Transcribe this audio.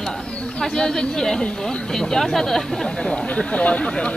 了，他现在在舔掉下的。